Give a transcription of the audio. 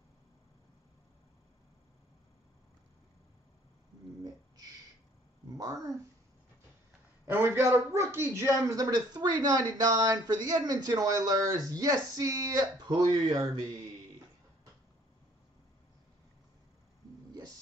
Mitch Marner. And we've got a rookie gems number to 399 for the Edmonton Oilers, Jesse Puljujarvi.